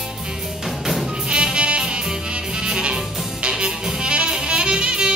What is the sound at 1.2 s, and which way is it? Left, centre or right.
Music, right.